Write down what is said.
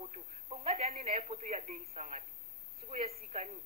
Poto, mpo nga deya nde na ye poto, ye abengisanga te. Sikoyo ya sika nini?